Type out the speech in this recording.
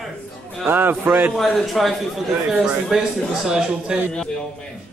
Fred. Away the trophy for the fairest and best in the social team. The old man.